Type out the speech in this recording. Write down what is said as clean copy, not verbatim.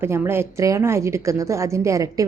അപ്പോൾ നമ്മൾ എത്രയാണോ അരി എടുക്കുന്നത് അതിന്റെ ഇരട്ടി.